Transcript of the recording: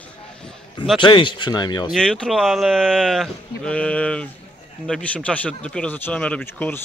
Znaczy, Część przynajmniej osób. Nie jutro, ale w najbliższym czasie dopiero zaczynamy robić kurs.